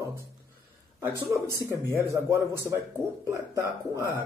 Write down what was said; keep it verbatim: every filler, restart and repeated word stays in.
Pronto. Adicionou vinte e cinco mililitros, agora você vai completar com água.